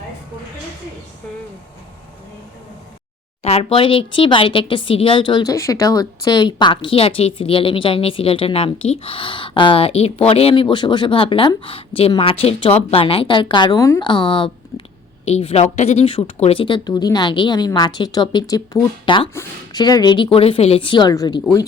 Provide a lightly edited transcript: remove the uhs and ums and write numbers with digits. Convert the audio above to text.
তারপরে দেখছি বাড়িতে একটা সিরিয়াল চলছে, সেটা হচ্ছে ওই পাখি আছে এই সিরিয়ালে, আমি জানি না এই সিরিয়ালটার নাম কি। এরপরে আমি বসে বসে ভাবলাম যে মাছের চপ বানাই, তার কারণ এই ভ্লগটা যেদিন শ্যুট করেছি তার দুদিন আগেই আমি মাছের চপের যে পুরটা সেটা রেডি করে ফেলেছি অলরেডি। ওই।